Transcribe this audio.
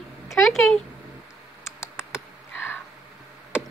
Cookie.